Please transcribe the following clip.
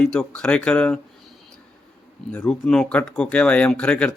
તો ખરેખર રૂપનો કટકો કહેવાય એમ ખરેખર.